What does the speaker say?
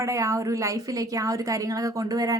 ആ ഒരു ലൈഫിലേക്ക് ആ ഒരു കാര്യങ്ങളൊക്കെ കൊണ്ടുവരാൻ.